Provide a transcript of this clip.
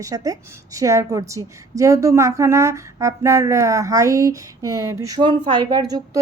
সাথে শেয়ার করছি। যেহেতু মাখানা আপনার হাই ভীষণ ফাইবারযুক্ত।